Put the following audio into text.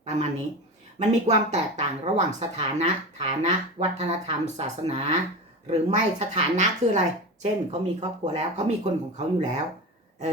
ประมาณนี้ มันมีความแตกต่างระหว่างสถานะ ฐานะ วัฒนธรรม ศาสนา หรือไม่สถานะคืออะไร เช่นเขามีครอบครัวแล้วเขามีคนของเขาอยู่แล้ว